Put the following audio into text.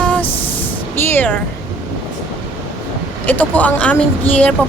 Pier. Ito po ang aming pier.